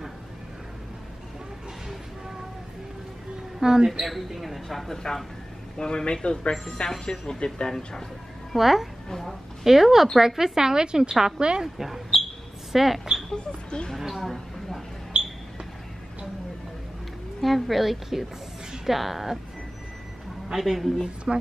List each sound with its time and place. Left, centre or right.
3.5 s a woman's voice: centre
4.1 s speech: centre; by 6.5 s left
6.9 s speech: centre
8.5 s a woman's voice: centre
9.1 s a woman's voice: centre
9.7 s a woman's voice: centre
11.6 s a woman's voice: centre
17.4 s a woman's voice: centre
20.5 s a woman's voice: centre